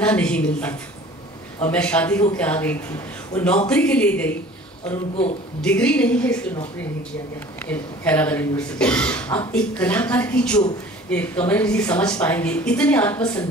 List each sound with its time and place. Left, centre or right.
0.0 s a woman's voice: centre
5.6 s a woman's voice: centre
7.5 s a woman's voice: centre